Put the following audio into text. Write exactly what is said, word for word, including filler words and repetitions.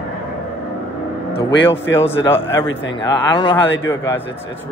The wheel feels it up, everything. I, I don't know how they do it, guys. It's, it's